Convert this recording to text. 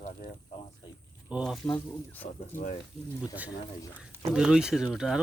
ও আপনার বুঝছি। রইছে রে ওটা। আরো।